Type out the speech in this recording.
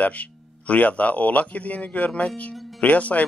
Rüyada oğlak yediğini görmek, rüya sahibi.